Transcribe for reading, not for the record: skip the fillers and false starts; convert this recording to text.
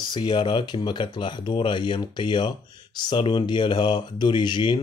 السيارة كما كتلاحظوا راه هي نقية، الصالون ديالها d'origine.